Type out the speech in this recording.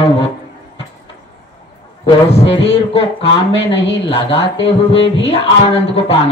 वो शरीर को काम में नहीं लगाते हुए भी आनंद को पाना।